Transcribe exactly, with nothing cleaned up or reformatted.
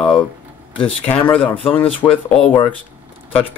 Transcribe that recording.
Uh, this camera that I'm filming this with, all works. Touch.